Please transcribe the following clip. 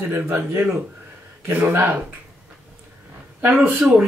Del Vangelo che non altro. La lussuria.